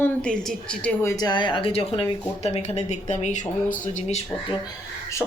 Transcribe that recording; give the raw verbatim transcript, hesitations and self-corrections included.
তেল চিটচিটে হয়ে যায়। আগে যখন আমি করতাম এখানে দেখতাম এই সমস্ত জিনিসপত্র সব।